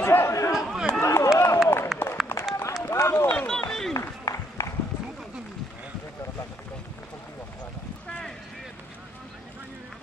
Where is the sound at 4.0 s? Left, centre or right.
Left.